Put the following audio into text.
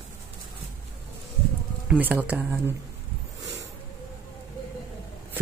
Misalkan.